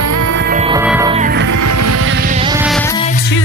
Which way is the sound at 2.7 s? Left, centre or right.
Centre.